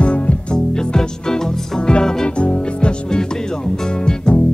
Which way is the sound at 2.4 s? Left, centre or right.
Left.